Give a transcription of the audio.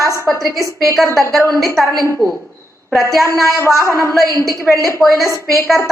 ఆసుపత్రికి స్పీకర్ దగ్గర ఉండి తరలింపు. ప్రత్యామ్నాయ వాహనంలో ఇంటికి వెళ్లిపోయిన స్పీకర్.